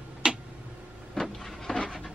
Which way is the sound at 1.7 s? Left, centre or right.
Centre.